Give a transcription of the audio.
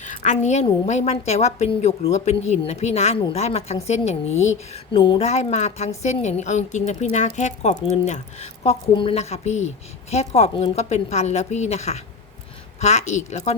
อันนี้หนูไม่มั่นใจว่าเป็นหยกหรือว่าเป็นหินนะพี่นะหนูได้มาทั้งเส้นอย่างนี้ หนูได้มาทั้งเส้นอย่างนี้เอาจริงๆนะพี่นะแค่กรอบเงินเนี่ยก็คุ้มแล้วนะคะพี่แค่กรอบเงินก็เป็นพันแล้วพี่นะคะ พระอีกแล้วก็